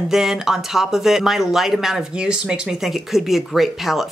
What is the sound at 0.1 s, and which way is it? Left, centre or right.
Speech, centre.